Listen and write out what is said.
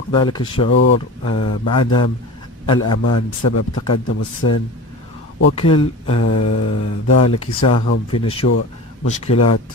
ذلك الشعور بعدم الأمان بسبب تقدم السن، وكل ذلك يساهم في نشوء مشكلات.